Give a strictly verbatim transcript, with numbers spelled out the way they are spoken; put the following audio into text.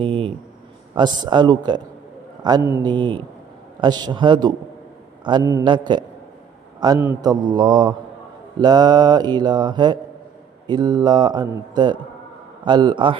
அஸ்அலுக அன்னி அஷ்ஹது அன்னக அன்தல்லாஹ் லா இலாஹ இல்லா அன்த அல்.